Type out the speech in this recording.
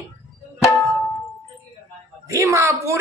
Dimapur.